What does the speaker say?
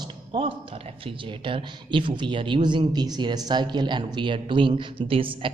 Of the refrigerator if we are using VCLS cycle and we are doing this.